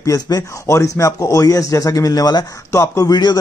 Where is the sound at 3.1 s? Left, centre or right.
Left.